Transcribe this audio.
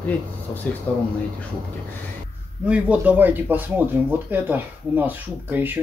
Со всех сторон на эти шубки. Ну и вот давайте посмотрим. Вот это у нас шубка еще